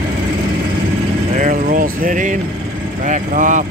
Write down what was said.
There, the roll's hitting. Back it off.